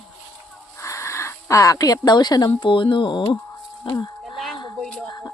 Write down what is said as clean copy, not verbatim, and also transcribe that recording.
Aakyat daw siya ng puno, oh. Kailangan, buboylo ako.